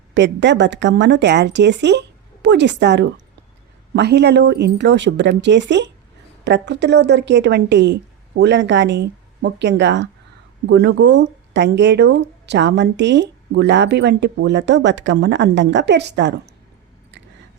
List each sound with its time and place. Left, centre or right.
0.1 s speech: right